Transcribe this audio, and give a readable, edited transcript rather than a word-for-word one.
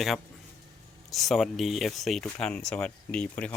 ครับ สวัสดี FC ทุกท่าน สวัสดีผู้ที่เข้า